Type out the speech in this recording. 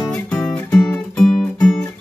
(no speech)